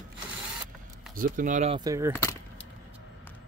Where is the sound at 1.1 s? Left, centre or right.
Right.